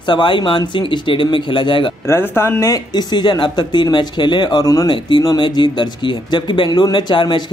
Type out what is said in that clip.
Sawai Mansingh stadium में खेला जाएगा। राजस्थान ने इस सीजन अब तक 3 मैच खेले और उन्होंने तीनों में जीत दर्ज की है, जबकि बेंगलुरु ने 4 मैच।